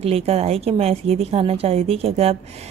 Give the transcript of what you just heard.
लेकर आई कि मैं ये दिखाना चाह रही थी कि अगर आप।